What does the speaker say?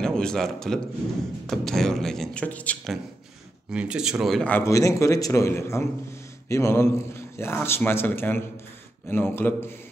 O'zlari qilib tayyorlagan. Чётко chiqqan. Menimcha chiroyli, обой dan ko'ra chiroyli ham, bemalol yaxshi мочалка ni qilib.